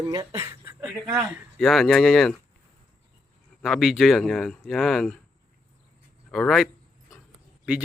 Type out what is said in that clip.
Nga. Yan, yan, yan, yan. Naka-video yan, yan, yan. Alright.